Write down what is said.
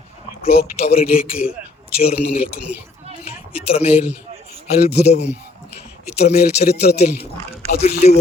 Clock ടവറിലേക്ക് ചേർന്ന് നിൽക്കുന്നു. ഇത്രമേൽ അത്ഭുതവും ഇത്രമേൽ ചരിത്രത്തിൽ അതുല്യവും.